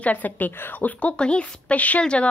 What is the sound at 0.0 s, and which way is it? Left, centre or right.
Speech, left.